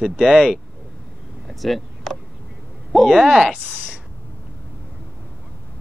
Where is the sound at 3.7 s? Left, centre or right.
Right.